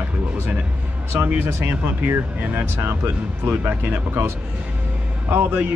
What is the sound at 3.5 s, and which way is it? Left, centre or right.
Speech, right.